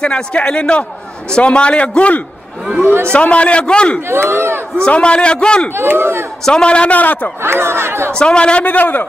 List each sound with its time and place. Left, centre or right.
0.0 s a man's voice: left
2.8 s speech: right
3.1 s a man's voice: left
4.1 s battle cry: right
4.8 s a man's voice: left
5.8 s speech: right
6.4 s a man's voice: centre; by 7.2 s left
7.4 s battle cry: right
8.1 s a man's voice: centre
8.6 s a man's voice: left